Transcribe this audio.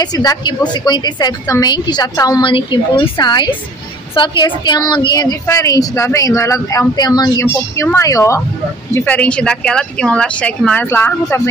Esse daqui por 57 também, que já tá um manequim plus size. Só que esse tem uma manguinha diferente, tá vendo? Ela tem uma manguinha um pouquinho maior, diferente daquela que tem um lastex mais largo, tá vendo?